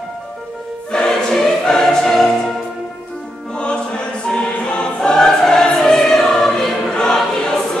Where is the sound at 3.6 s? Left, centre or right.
Centre.